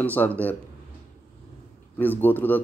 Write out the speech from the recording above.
Are there. Please go through the